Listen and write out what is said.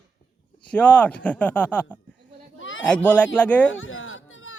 Shot, এক বল এক লাগে।